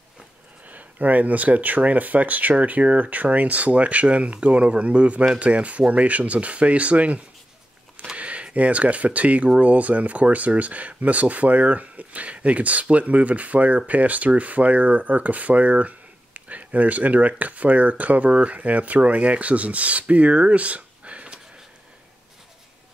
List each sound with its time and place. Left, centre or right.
0.7 s speech: right